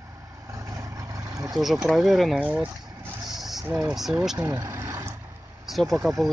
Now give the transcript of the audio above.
Это уже проверено, и вот, слава Всевышнему, все пока получилось.